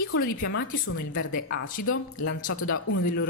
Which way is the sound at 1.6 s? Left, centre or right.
Left.